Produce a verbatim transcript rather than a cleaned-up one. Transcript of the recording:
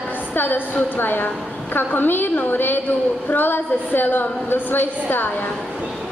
Stada sutvaja, kako mirno u redu prolaze selom do svojih staja.